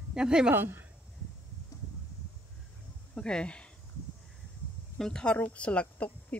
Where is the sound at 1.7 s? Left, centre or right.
Left.